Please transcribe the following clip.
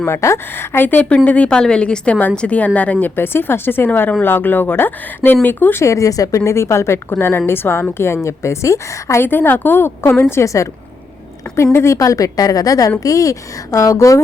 అనమాట. అయితే పిండి దీపాలు వెలిగిస్తే మంచిది అన్నారని చెప్పేసి ఫస్ట్ శనివారం వ్లాగ్లో కూడా నేను మీకు షేర్ చేశాను, పిండి దీపాలు పెట్టుకున్నానండి స్వామికి అని చెప్పేసి. అయితే నాకు కామెంట్స్ చేశారు, పిండి దీపాలు పెట్టారు కదా దానికి.